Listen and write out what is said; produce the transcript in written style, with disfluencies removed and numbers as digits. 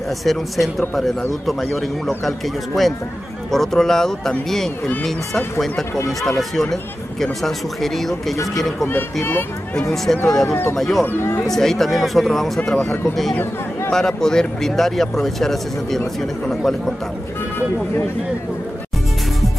Hacer un centro para el adulto mayor en un local que ellos cuentan. Por otro lado, también el MINSA cuenta con instalaciones que nos han sugerido que ellos quieren convertirlo en un centro de adulto mayor. O sea, ahí también nosotros vamos a trabajar con ellos para poder brindar y aprovechar esas instalaciones con las cuales contamos.